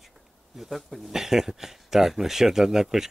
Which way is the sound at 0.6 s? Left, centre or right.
Centre.